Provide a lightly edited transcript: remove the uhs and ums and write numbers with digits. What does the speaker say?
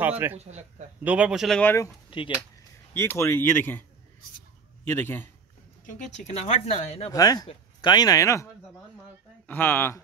साफ रहे। दो बार पोछा लगवा रहे हो, ठीक है। ये खोली, ये देखें, ये देखें, क्योंकि चिकनाहट ना है ना, है काई ना है ना, हाँ।